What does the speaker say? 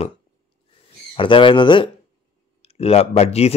അടുത്ത വരുന്നത് ബഡ്ജീസ്.